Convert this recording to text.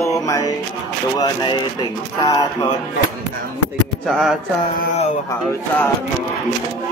mày, tua này tỉnh cha thon, con nang tỉnh cha chao, hảo cha thon.